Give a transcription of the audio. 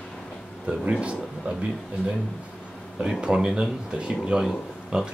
The ribs a bit, and then a bit prominent, the hip joint. Now.